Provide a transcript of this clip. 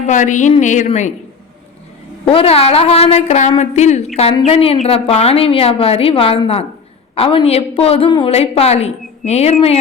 வியாபாரியின் நேர்மை. ஒரு அழகான கிராமத்தில் கந்தன் என்ற பானை வியாபாரி வாழ்ந்தான். அவன் எப்போதும் உழைப்பாளி, நேர்மையான.